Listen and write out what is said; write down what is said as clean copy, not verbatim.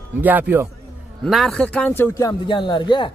Gap yo'q. Narxi qancha ukam deganlarga.